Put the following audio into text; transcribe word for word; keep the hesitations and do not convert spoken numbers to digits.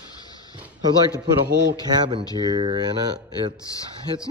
I'd like to put a whole cab interior in it. It's, it's